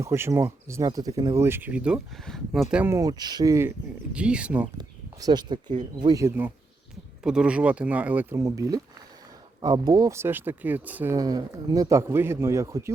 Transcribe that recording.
Хочемо зняти таке невеличке відео на тему, чи дійсно все ж таки вигідно подорожувати на електромобілі, або все ж таки це не так вигідно, як хотілося.